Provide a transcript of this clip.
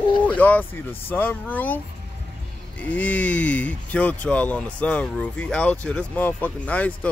Ooh, y'all see the sunroof? He killed y'all on the sunroof. He out here. This motherfucking nice though.